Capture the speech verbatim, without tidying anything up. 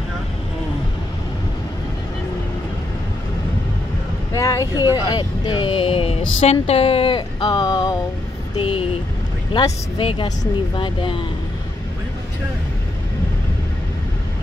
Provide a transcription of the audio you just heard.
We are here at the center of the Las Vegas, Nevada.